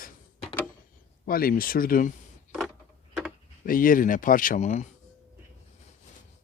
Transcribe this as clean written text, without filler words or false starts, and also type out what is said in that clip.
Valimi sürdüm ve yerine parçamı.